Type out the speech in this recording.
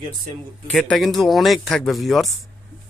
ঘেরটা কিন্তু অনেক থাকবে ভিউয়ার্স।